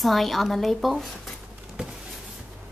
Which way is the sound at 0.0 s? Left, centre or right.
Centre.